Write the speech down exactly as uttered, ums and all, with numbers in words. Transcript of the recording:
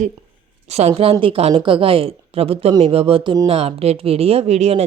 సంక్రాంతి కానుకగా ప్రభుత్వం ఇవ్వబోతున్న update video. Video.